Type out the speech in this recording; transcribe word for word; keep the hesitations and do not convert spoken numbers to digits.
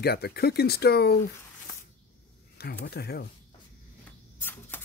Got the cooking stove. Oh, what the hell?